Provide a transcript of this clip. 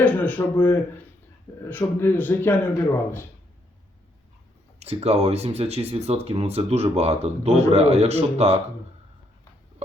Щоб життя не обірвалося. Цікаво, 86%, ну це дуже багато. Добре, а якщо дуже так, високо.